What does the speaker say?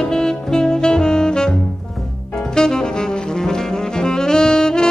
(no speech)